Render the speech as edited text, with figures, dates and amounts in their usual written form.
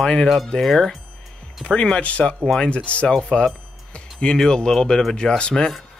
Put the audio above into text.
Line it up there. It pretty much lines itself up. You can do a little bit of adjustment.